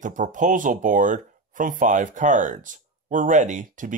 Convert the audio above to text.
The proposal board from 5 cards. We're ready to begin.